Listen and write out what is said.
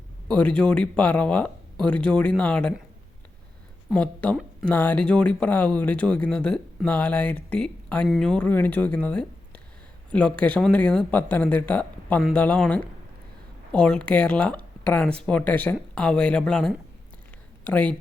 ഒരു ജോഡി പറവ, ഒരു ജോഡി നാടൻ. മൊത്തം 4 ജോഡി പ്രാവുകൾ ചോദിക്കുന്നത് 4500 രൂപയാണ് ചോദിക്കുന്നത്. ലൊക്കേഷൻ വന്നിരിക്കുന്നത് Pathanamthitta പന്തളമാണ്. All Kerala transportation available ആണ്. റേറ്റ്.